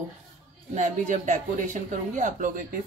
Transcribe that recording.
मैं भी जब डेकोरेशन करूंगी आप लोगों के।